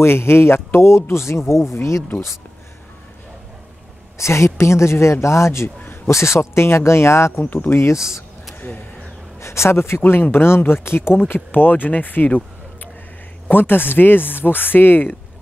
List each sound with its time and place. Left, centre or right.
0.0 s speech: left
4.2 s speech: left
7.4 s speech: left
7.7 s speech: left
9.4 s speech: left
13.5 s speech: left